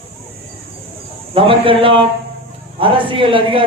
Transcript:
நமக்கெல்லாம் அரசியல் அதிகார.